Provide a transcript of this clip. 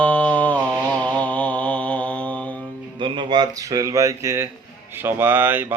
ধন্যবাদ সোহেল ভাইকে। সবাই।